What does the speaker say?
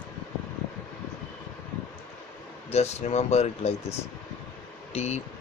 Just remember it like this: T.